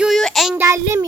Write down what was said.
Videoyu engellemiyor.